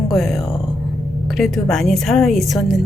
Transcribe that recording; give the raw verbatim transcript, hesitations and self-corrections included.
거예요. 그래도 많이 살아 있었는데.